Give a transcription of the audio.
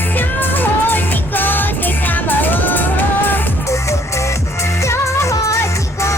Сьогодні котика малого. Сьогодні.